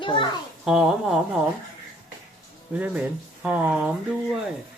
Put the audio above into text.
หอมหอมหอม ไม่ใช่เหม็น หอมด้วย